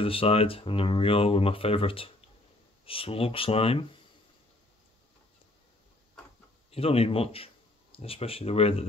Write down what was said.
The side, and then we go with my favourite slug slime. You don't need much, especially the way that